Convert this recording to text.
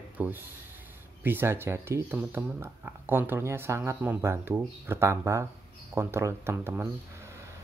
Bus, bisa jadi teman-teman kontrolnya sangat membantu bertambah kontrol teman-teman.